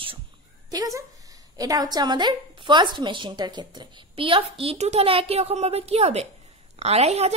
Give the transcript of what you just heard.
ঠিক আছে? এটা হচ্ছে আমাদের ফার্স্ট মেশিনটার ক্ষেত্রে। P of E2 তাহলে একই রকম ভাবে কি হবে? 2500।